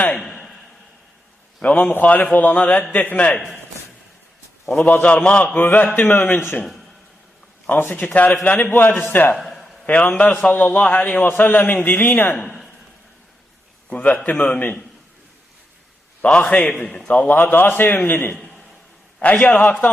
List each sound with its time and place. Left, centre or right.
1.6 s a man's voice: left
4.8 s a man's voice: left
5.5 s a man's voice: left
7.8 s a man's voice: left
9.4 s a sound: centre
9.8 s a man's voice: left
13.9 s a man's voice: left
16.2 s a man's voice: left
17.4 s a man's voice: left